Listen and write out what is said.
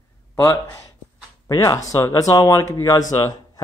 But yeah, so that's all I want to give you guys a